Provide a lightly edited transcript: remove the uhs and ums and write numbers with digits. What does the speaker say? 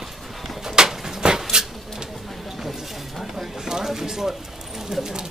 All right, thanks a lot.